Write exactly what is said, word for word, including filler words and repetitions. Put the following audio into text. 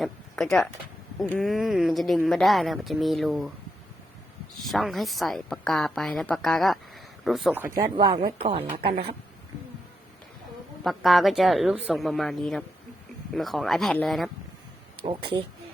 ก็จะ อืมมันจะดึงมาได้นะ มันจะมีรู ช่องให้ใส่ปากกาไปนะ ปากกาก็รูปทรงขออนุญาตวางไว้ก่อนแล้วกันนะครับ ปากกาก็จะรูปทรงประมาณนี้นะครับ เหมือนของ iPad เลยนะครับ โอเค